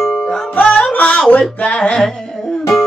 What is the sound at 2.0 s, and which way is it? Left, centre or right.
Music, centre.